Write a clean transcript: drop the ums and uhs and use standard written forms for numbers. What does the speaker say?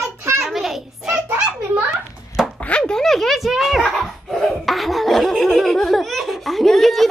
Pajama day. So. Tag me, Mom. I'm gonna get you. I'm gonna get you.